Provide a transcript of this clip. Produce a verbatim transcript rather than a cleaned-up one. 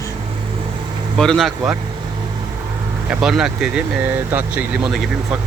Barınak var. Ya barınak dediğim e, Datça limanı gibi ufak.